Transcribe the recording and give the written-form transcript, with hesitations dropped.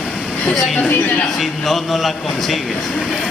Si no, no la consigues.